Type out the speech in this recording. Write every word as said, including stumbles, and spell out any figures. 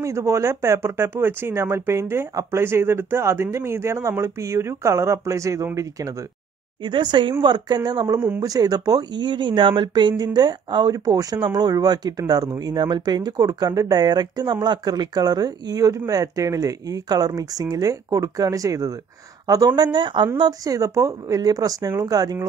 ഇതുപോലെ paper tap വെച്ച് enamel paint apply ചെയ്തെടുത്ത് അതിന്റെ മീതെയാണ് നമ്മളിപ്പോൾ ഈ ഒരു കളർ അപ്ലൈ ചെയ്തുകൊണ്ടിരിക്കുന്നത്. ഇതേ സെയിം വർക്ക് തന്നെ നമ്മൾ മുമ്പ് ചെയ്തപ്പോൾ ഈ ഒരു ഇനാമൽ പെയിൻറ്റിന്റെ ആ ഒരു പോർഷൻ നമ്മൾ ഒഴിവാക്കിയിട്ടുണ്ടായിരുന്നു. ഇനാമൽ പെയിൻറ്റ് കൊടുക്കാണ്ട് ഡയറക്റ്റ് നമ്മൾ അക്രലിക് കളർ ഈ ഒരു പാറ്റേണിൽ ഈ കളർ മിക്സിങ്ങിൽ കൊടുക്കുകയാണ് ചെയ്തത്. അതുകൊണ്ട് തന്നെ അന്ന് അത് ചെയ്തപ്പോൾ വലിയ പ്രശ്നങ്ങളും കാര്യങ്ങളും